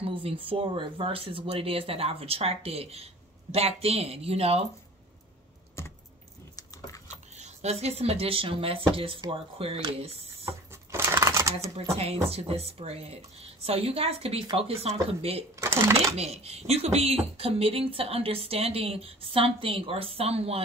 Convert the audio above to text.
Moving forward versus what it is that I've attracted back then, you know? Let's get some additional messages for Aquarius as it pertains to this spread. So you guys could be focused on commitment. You could be committing to understanding something or someone.